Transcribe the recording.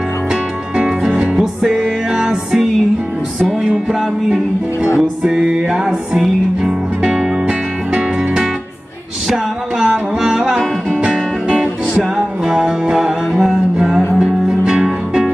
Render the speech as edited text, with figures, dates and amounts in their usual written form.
Você é assim, um sonho pra mim. Você é assim. Xalalalala, xalalalala.